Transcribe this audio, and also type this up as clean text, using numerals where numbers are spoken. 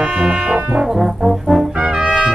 (no speech)